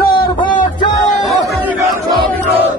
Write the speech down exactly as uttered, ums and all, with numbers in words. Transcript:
Vote চাই।